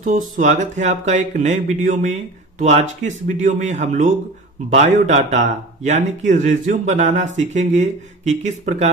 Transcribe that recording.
तो स्वागत है आपका एक नए वीडियो में। तो आज की इस वीडियो में हम लोग बायोडाटा यानी कि रिज्यूम बनाना सीखेंगे कि किस प्रकार।